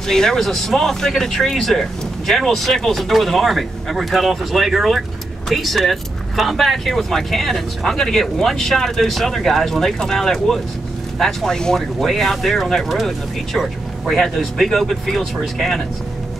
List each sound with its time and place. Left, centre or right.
0.0 s speech: centre